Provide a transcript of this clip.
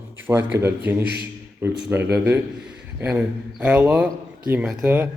Kifayət qədər geniş ölçülərdədir. Yəni əla qiymətə.